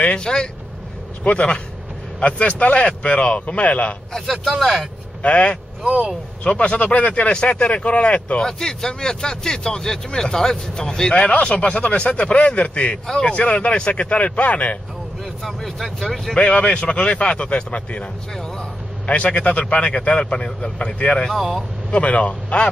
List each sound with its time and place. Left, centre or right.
0.0 s speech: left
1.2 s speech: left
4.1 s speech: centre
5.2 s speech: left
5.9 s speech: right
6.4 s speech: left
8.4 s speech: centre; by 14.8 s left
15.4 s speech: centre
16.3 s speech: left
19.0 s speech: left
21.3 s speech: centre
21.9 s speech: left